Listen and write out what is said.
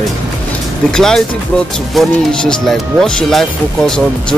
The clarity brought to burning issues like what should I focus on.